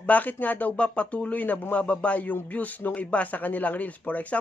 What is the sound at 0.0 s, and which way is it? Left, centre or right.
Speech, left.